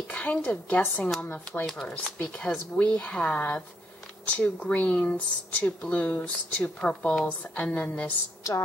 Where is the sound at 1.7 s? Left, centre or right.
Centre.